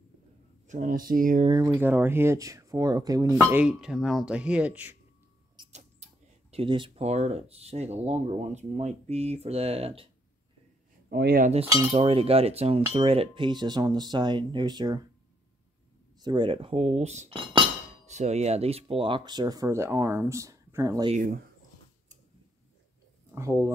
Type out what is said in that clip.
Trying to see here, we got our hitch. 4, okay, we need 8 to mount the hitch to this part. I'd say the longer ones might be for that. Oh yeah, this one's already got its own threaded pieces on the side. There's your threaded holes. So yeah, these blocks are for the arms. Apparently you hold